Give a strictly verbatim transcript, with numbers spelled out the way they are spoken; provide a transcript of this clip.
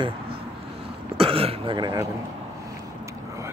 Not gonna happen.